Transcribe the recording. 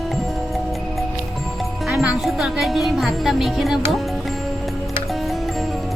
আর মাংস তরকারি দিয়ে আমি ভাতটা মেখে নেব।